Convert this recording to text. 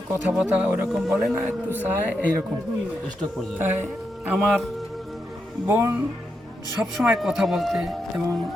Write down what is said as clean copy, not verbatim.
কথা বার্তা ওরকম বলে না, একটু চায় এইরকম। তাই আমার বোন সবসময় কথা বলতে এবং।